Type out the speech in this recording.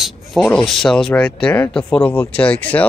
Photocells right there, the photovoltaic cell.